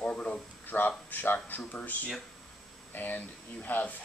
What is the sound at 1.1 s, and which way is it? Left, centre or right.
Speech, left.